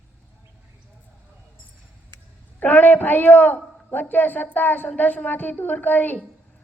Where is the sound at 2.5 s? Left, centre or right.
Left.